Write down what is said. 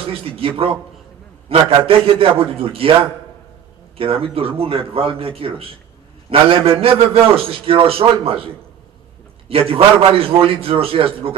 Στην Κύπρο να κατέχεται από την Τουρκία και να μην τολμούν να επιβάλλουν μια κύρωση. Να λέμε ναι βεβαίως στις κυρώσεις όλοι μαζί για τη βάρβαρη εισβολή της Ρωσίας στην Ουκρανία.